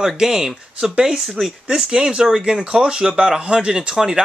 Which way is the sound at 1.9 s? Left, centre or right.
Centre.